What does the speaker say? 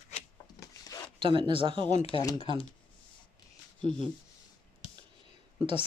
Damit eine Sache rund werden kann. Und das